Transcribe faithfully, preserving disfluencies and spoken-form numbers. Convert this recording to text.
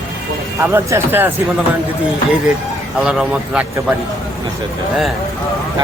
আমরা চেষ্টায় আছি, মনে করেন যদি এই রেট আল্লাহ রহমত রাখতে পারি। আচ্ছা আচ্ছা। হ্যাঁ।